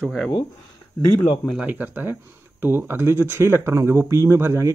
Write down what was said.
जो है वो डी ब्लॉक में लाई करता है, तो अगले जो 6 इलेक्ट्रॉन होंगे वो पी में भर जाएंगे।